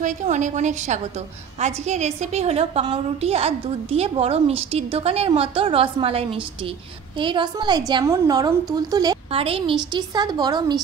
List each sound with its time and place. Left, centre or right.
0.0 s a woman's voice: right